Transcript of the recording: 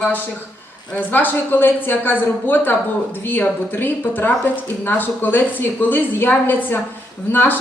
З вашої колекції якась робота або дві, або три потрапять і в нашу колекцію, коли з'являться в нашому.